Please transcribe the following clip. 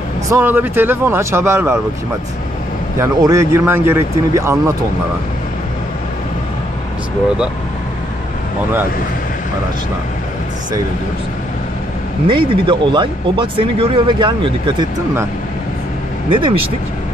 Sonra da bir telefon aç, haber ver bakayım hadi. Yani oraya girmen gerektiğini bir anlat onlara. Biz bu arada manuel bir araçla seyrediyoruz. Neydi bir de olay? O bak seni görüyor ve gelmiyor. Dikkat ettin mi? Ne demiştik?